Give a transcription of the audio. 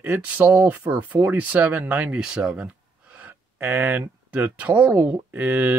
It sold for $47.97, and the total is